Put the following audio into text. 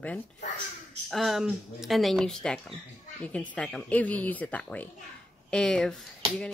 And then you stack them. You can stack them if you use it that way. If you're gonna